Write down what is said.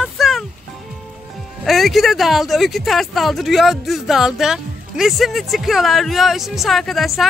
Dalsın. Öykü de daldı. Öykü ters daldı. Rüya düz daldı. Ve şimdi çıkıyorlar. Rüya üşümüş arkadaşlar.